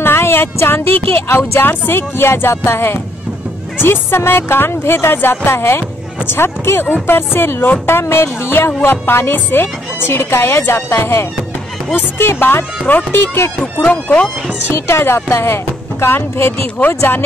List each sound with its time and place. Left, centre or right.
0.0 s a sound: left
0.9 s speech: left
13.8 s speech: left
14.7 s speech: left